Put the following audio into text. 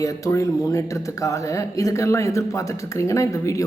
தொழில் முன்னேற்றத்துக்காக இதுக்கெல்லாம் எதிர்பார்த்துட்டு இருக்கிறீங்கன்னா இந்த வீடியோ.